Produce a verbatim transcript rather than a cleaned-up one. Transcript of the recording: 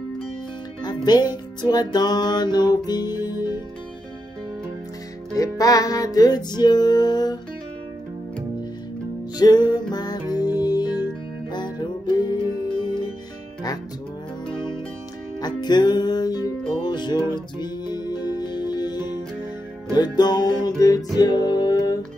Avec toi dans nos vies, les pas de Dieu, je m'arrive à à toi. Accueille aujourd'hui le don de Dieu.